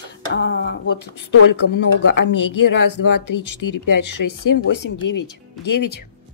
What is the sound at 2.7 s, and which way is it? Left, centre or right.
Speech, left.